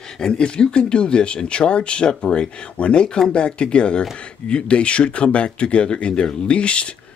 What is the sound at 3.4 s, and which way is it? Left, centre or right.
Speech, left.